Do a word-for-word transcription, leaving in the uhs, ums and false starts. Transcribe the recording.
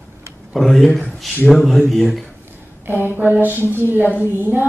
Проект «Человек». È quella scintilla divina.